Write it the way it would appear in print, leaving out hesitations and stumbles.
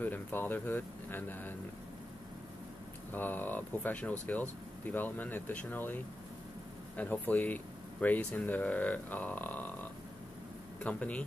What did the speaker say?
And fatherhood, and then professional skills development additionally, and hopefully raise in the company.